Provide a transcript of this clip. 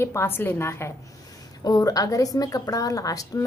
पास लेना है। और अगर इसमें कपड़ा लास्ट में।